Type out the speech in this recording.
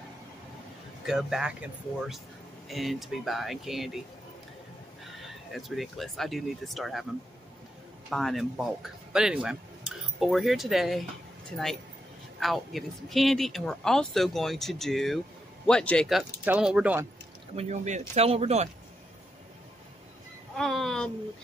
Go back and forth and to be buying candy. That's ridiculous. I do need to start buying in bulk. But anyway, we're here tonight, out getting some candy, and we're also going to do what, Jacob? Tell them what we're doing. When you're gonna be, tell them what we're doing.